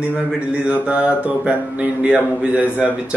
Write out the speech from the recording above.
में भी रिलीज होता है तो pan India movie जैसे अभी।